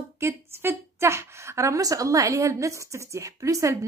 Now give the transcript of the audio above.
كتفتح، راه ما شاء الله عليها البنات في التفتيح. Plus.